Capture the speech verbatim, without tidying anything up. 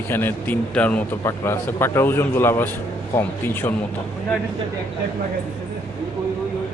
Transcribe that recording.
এখানে তিনটার মতো পাকড়া আছে। পাকড়ার ওজনগুলো আবার কম, তিনশোর মতো।